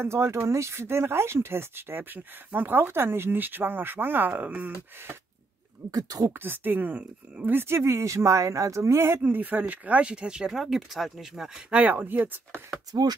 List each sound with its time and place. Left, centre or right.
0.0 s speech: right
5.9 s speech: right
6.3 s speech: right
9.2 s speech: right; by 11.6 s centre
11.7 s speech: right